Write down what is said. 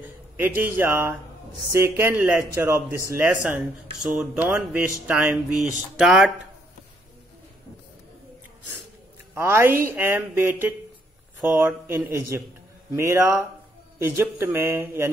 It is a second lecture of this lesson, so don't waste time, we start. I am waited for in Egypt. मेरा Egypt में यानी।